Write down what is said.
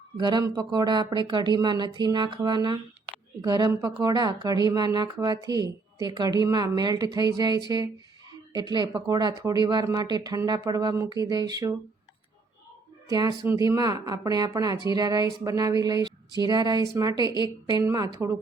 ગરમ પકોડા આપણે કઢીમાં નથી નાખવાના. ગરમ પકોડા કઢીમાં નાખવાથી તે કઢીમાં મેલ્ટ થઈ જાય છે, એટલે પકોડા થોડીવાર માટે ઠંડા પડવા મૂકી દઈશું. ત્યાં સુધીમાં આપણે આપણા જીરા રાઈસ બનાવી લઈશું. જીરા રાઈસ માટે એક પેનમાં થોડુંક